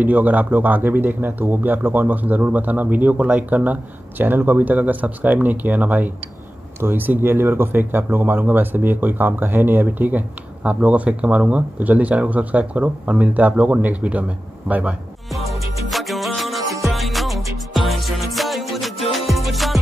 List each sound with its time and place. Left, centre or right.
0.0 s speech: right
15.3 s music: centre